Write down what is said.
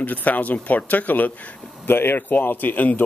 100,000 particulate, the air quality indoor.